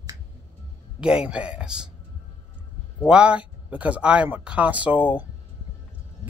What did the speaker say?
Game Pass. Why? Because I am a console.